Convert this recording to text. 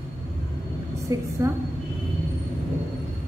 6.